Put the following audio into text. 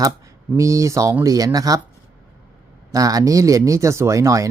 ครับมี2เหรียญนะครับ อันนี้เหรียญนี้จะสวยหน่อย